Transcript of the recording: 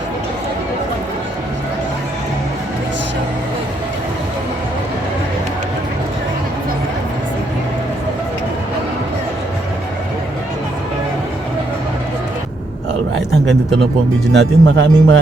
Alright, hanggang dito lang po ang video natin. Maraming maraming